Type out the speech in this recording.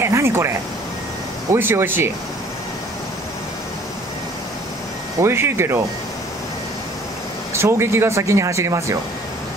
何これ、美味しい美味しい。美味しいけど衝撃が先に走りますよ。